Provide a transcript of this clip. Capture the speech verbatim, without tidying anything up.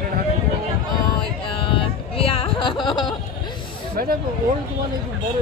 Oh, uh, yeah. Madam, Old Goan is.